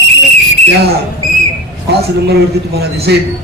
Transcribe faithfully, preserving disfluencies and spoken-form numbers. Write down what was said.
त्या पाच नंबरवरती तुम्हाला दिसेल.